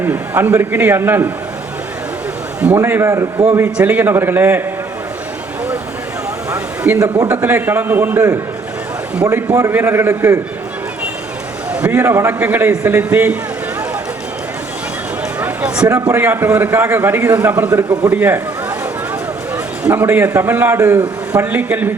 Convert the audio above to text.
அன்பிற்கினி அண்ணன் முனைவர் கோவி செழியன் அவர்களே, இந்த கூட்டத்திலே கலந்து கொண்டு மொழிப்போர் வீரர்களுக்கு வீர வணக்கங்களை செலுத்தி சிறப்புரையாற்றுவதற்காக வருகை தந்து அமர்ந்திருக்கக்கூடிய நம்முடைய தமிழ்நாடு பள்ளி கல்வி.